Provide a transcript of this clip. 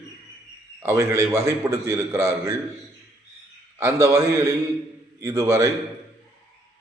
அவைகளை வகைப்படுத்தி இருக்கிறார்கள். அந்த வகைகளில் இதுவரை